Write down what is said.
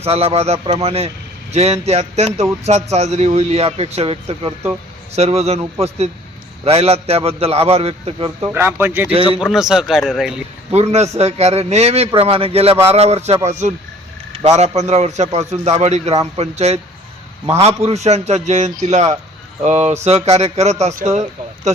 सालाबादाप्रमाणे जयंती अत्यंत उत्साहात साजरी होईल ही अपेक्षा व्यक्त करतो. सर्वजण उपस्थित राहिलात त्याबद्दल आभार व्यक्त करतो. ग्रामपंचायतीचं पूर्ण सहकार्य राहील. पूर्ण सहकार्य नेहमीप्रमाणे गेल्या 12 वर्षापासून, 12-15 वर्षापासून दाभाडी ग्रामपंचायत महापुरुषांच्या जयंतीला सहकार्य करत असतं.